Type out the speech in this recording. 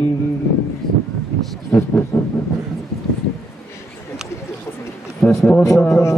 Su esposa. Su esposa.